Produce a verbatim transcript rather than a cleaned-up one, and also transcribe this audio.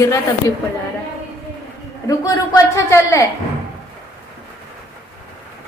गिर रहा है तब भी ऊपर जा रहा है। रुको रुको, अच्छा चल रहा है।